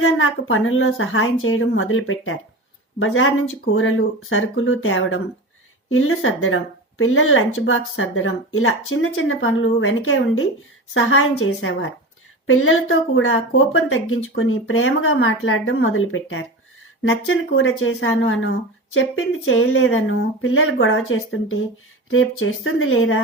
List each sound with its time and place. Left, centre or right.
0.0 s speech: left